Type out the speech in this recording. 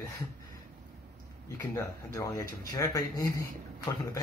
You can do it on the edge of a chair, maybe, on the bed.